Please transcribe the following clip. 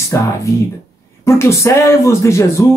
Está a vida. Porque os servos de Jesus